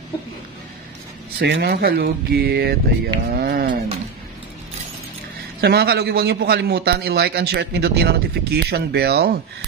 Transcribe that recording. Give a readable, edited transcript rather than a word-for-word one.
So yun mga kalugit, ayan. So mga kalugit, huwag niyo po kalimutan i-like and share at pindutin ang notification bell.